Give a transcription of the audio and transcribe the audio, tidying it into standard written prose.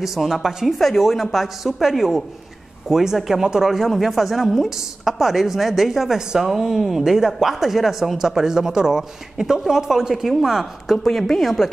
De som na parte inferior e na parte superior. Coisa que a Motorola já não vinha fazendo há muitos aparelhos, né? Desde a quarta geração dos aparelhos da Motorola. Então tem um alto-falante aqui, uma campanha bem ampla aqui.